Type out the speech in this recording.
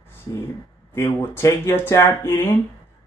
See, they will take their time eating.